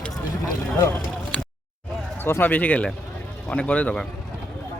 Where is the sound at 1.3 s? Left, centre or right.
Centre.